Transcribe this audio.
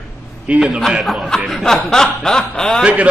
He and the Mad Monk, anyway. Pick it